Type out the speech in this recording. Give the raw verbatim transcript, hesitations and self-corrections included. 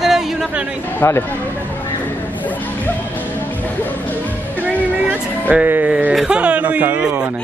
Y una Fran. Dale. Eh, somos unos cagones.